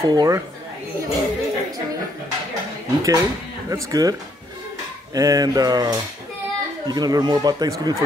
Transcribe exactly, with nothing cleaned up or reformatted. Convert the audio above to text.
For? Okay, that's good. And uh, you're gonna learn more about Thanksgiving for.